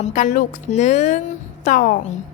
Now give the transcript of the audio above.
อมกันลูกหนึ่งสอง